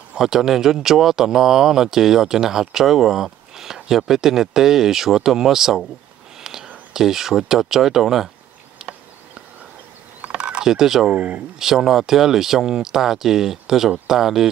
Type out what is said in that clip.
Họ cho nên rất chúa tao nó chỉ cho nên hạt chơi và giờ bé tên này tê sủa tôi mất sầu chỉ sủa cho chơi đâu nè. Chỉ tới rồi xong nó thế là xong ta chỉ tới rồi ta đi.